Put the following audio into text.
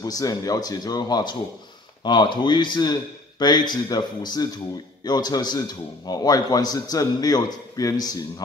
不是很了解，就会画错啊。图一是杯子的俯视图、右侧视图，外观是正六边形。